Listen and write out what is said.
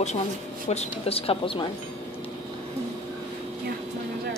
Which one? Which this cup was mine? Yeah, mine was.